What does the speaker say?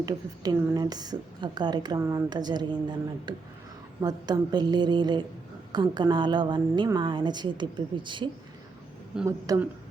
To 15 minutes ఆ కార్యక్రమం అంతా జరిగింది అన్నట్టు. మొత్తం పెళ్ళి రీలే కంకణాలు అవన్నీ మా ఆయన చేతి ఇప్పించి మొత్తం.